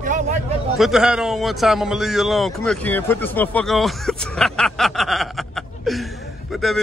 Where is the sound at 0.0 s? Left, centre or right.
Right.